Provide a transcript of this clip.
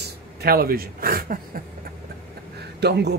Television. Don't go.